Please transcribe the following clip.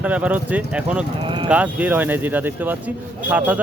একটা ব্যাপার হচ্ছে এখনো গাছ বের হয় নাই, যেটা দেখতে পাচ্ছি ৭,০০০।